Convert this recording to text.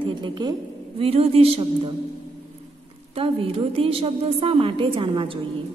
એટલે કે વિરોધી શબ્દ. તો આ વિરોધી શબ્દો શા માટે જાણવા જોઈએ?